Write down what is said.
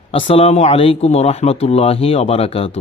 আসসালামু আলাইকুম রহমতুল্লাহি ওবারাকাতু।